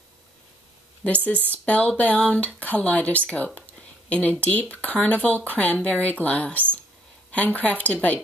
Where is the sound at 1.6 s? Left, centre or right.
Left.